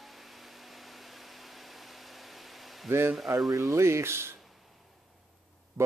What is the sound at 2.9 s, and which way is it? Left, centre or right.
Speech, right.